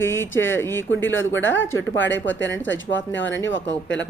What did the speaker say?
ఈ కుండీలో కూడా చెట్టు పాడైపోతేనండి చచ్చిపోతుందేమోనని ఒక పిలక.